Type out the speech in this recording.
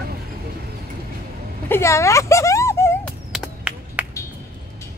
Ya ves.